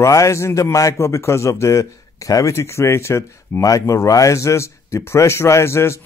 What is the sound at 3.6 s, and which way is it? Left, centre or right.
Speech, left.